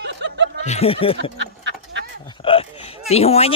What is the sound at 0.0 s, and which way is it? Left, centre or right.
Snicker, right.